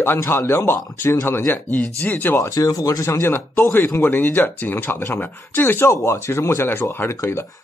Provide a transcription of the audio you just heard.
安插两把知音长短剑以及这把知音复合式枪剑呢，都可以通过连接件进行插在上面。这个效果其实目前来说还是可以的。